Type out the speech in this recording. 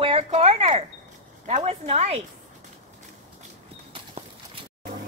Square corner. That was nice.